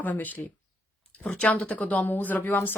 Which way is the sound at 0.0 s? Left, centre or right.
Left.